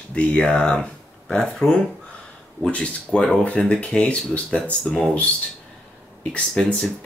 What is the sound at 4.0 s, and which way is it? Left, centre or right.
Speech, left.